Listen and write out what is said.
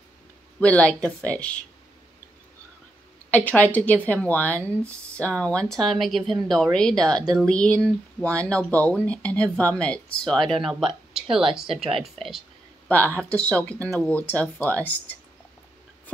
We like the fish. I tried to give him once. One time I give him dory, the lean one, no bone, and he vomits. So I don't know, but he likes the dried fish. But I have to soak it in the water first.